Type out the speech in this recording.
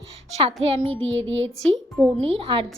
সাথে আমি দিয়ে দিয়েছি পনির আর।